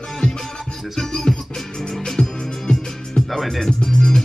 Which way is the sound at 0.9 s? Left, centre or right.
Centre.